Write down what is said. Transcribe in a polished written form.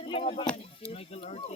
Michael Ortiz.